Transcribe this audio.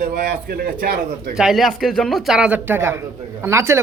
ভাই আজকে লেগে 4000 টাকা। চাইলে আজকের জন্য 4000 টাকা। 4000 টাকা। আর না চাইলে?